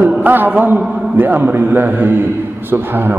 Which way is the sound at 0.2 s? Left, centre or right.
Right.